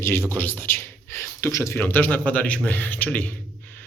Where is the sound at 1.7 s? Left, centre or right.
Left.